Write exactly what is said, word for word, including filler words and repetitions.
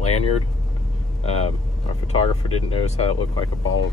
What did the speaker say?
Lanyard. Um, our photographer didn't notice how it looked like a ball of